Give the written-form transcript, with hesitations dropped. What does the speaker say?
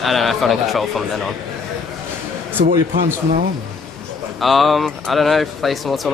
I don't know, I felt in control from then on. So what are your plans from now on? I don't know, play some more.